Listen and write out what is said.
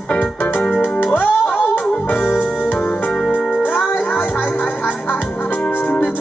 Oh, hi, hi, hi, hi, hi, hi.